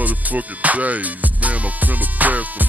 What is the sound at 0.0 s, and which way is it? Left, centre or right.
Music, right.